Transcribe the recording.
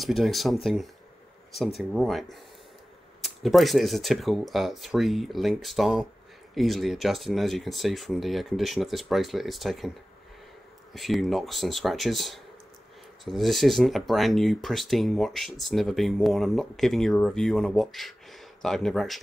Be doing something right. The bracelet is a typical 3-link style, easily adjusted, and as you can see from the condition of this bracelet, it's taken a few knocks and scratches. So this isn't a brand new pristine watch that's never been worn. I'm not giving you a review on a watch that I've never actually